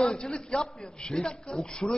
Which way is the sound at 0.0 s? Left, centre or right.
Left.